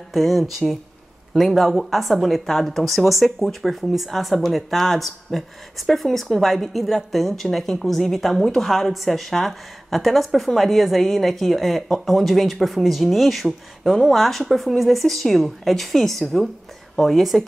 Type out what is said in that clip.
Hidratante, lembra algo assabonetado. Então, se você curte perfumes assabonetados, esses perfumes com vibe hidratante, né, que inclusive tá muito raro de se achar, até nas perfumarias aí, né, que onde vende perfumes de nicho, eu não acho perfumes nesse estilo. É difícil, viu? Ó, e esse aqui